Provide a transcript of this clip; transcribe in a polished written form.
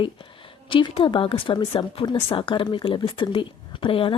జీవిత భాగస్వామి సంపూర్ణ సహకారం మీకు లభిస్తుంది. ప్రయాణ.